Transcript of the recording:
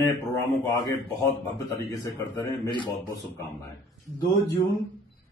प्रोग्रामों को आगे बहुत भव्य तरीके से करते रहें। मेरी बहुत बहुत शुभकामनाएं। 2 जून।